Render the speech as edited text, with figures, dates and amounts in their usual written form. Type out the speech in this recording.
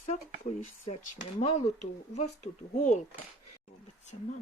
Всякої всячини. Мало того, у вас тут голка. Робиться, мама.